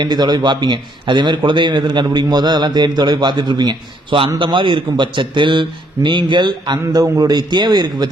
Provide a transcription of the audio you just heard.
தேடி தொலைவி பார்ப்பீங்க. அதே மாதிரி குலதெய்வம் எதுன்னு கண்டுபிடிக்கும் போது தான் அதெல்லாம் தேடி தொலைவி பார்த்துட்டு இருப்பீங்க. ஸோ அந்த மாதிரி இருக்கும் பட்சத்தில் நீங்கள் அந்த உங்களுடைய தேவை இருக்குது.